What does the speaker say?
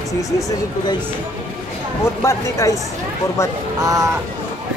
Sisi sa ko guys. Foot bath ni guys. Foot bath.